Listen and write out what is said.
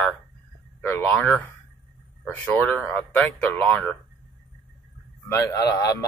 They're longer or shorter. I think they're longer. I